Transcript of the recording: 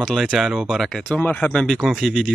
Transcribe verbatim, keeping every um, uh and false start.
الله تعالى وبركاته. مرحبا بكم في فيديو.